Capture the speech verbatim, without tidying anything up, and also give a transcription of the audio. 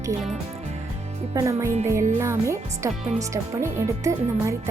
கேளுங்க. இப்போ நம்ம இந்த எல்லாமே ஸ்டப் பண்ணி ஸ்டப் பண்ணி எடுத்து இந்த மாதிரி.